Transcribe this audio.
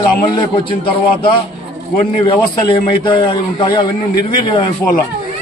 అమల్లోకి వచ్చిన తర్వాత కొన్ని వ్యవస్థలు ఏమైతే ఉంటాయో అవన్నీ నిర్వీర్యం అయిపోవాల.